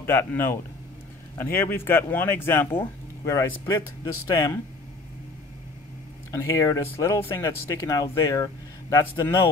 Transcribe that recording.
That node. And here we've got one example where I split the stem, and here this little thing that's sticking out there, that's the node.